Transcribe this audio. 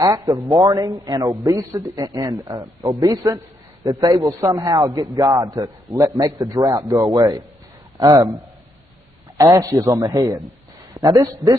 Act of mourning and obeisance, that they will somehow get God to make the drought go away. Ashes on the head. Now this